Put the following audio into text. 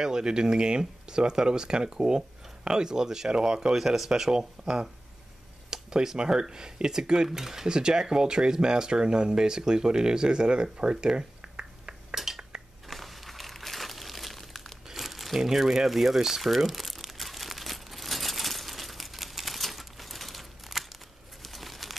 Highlighted in the game, so I thought it was kind of cool. I always loved the Shadowhawk. Always had a special place in my heart. It's a jack of all trades, master of none, basically is what it is. There's that other part there. And here we have the other sprue.